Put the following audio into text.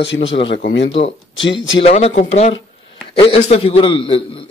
Sí no se las recomiendo. Si la van a comprar, esta figura.